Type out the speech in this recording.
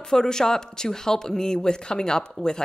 Photoshop to help me with coming up with